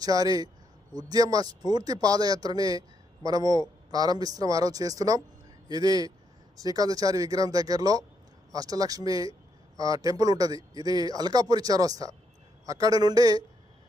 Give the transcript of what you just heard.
చారి ఉద్యమ స్ఫూర్తి పాదయాత్రని మనము ప్రారంభిస్తున్నాం, ఆ రోజు చేస్తున్నాం. ఇది శ్రీకాంతాచారి విగ్రహం దగ్గరలో అష్టలక్ష్మి టెంపుల్ ఉంటుంది. ఇది అల్కాపూరి చౌరస్తా. అక్కడ నుండి